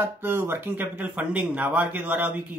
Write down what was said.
Working capital funding NABARD के द्वारा भी की।